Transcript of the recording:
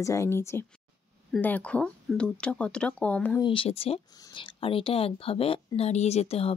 যায় নিচে। দেখো দুধটা কতটা কম হয়ে এসেছে, আর এটা একভাবে নাড়িয়ে যেতে হবে।